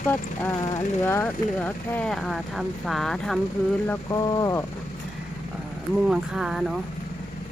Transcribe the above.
ก็เหลือแค่ทำฝาทำพื้นแล้วก็ มุงหลังคาเนาะ